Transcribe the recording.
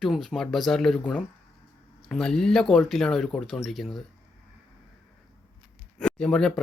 ഏറ്റവും സ്മാർട്ട് ബസാറിലൊരു ഗുണം നല്ല ക്വാളിറ്റിയിലാണ് അവർ കൊടുത്തുകൊണ്ടിരിക്കുന്നത്. ഞാൻ പറഞ്ഞ.